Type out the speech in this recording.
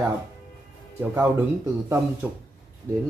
Chiều cao đứng từ tâm trục đến.